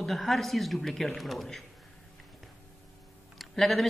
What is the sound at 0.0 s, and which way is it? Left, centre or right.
Speech, centre.